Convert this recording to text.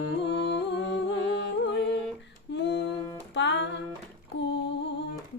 মু পা কু।